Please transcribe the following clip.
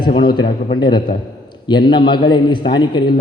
ಬಣೋತಿರ ಅಕ್ಲು ಪಂಡೇರತ್ತ ಎನ್ನ ಮಗಳೇ ನೀ ಸ್ಥಾನಿಕರಿಲ್ಲ.